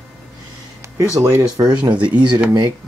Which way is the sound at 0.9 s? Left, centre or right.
Right.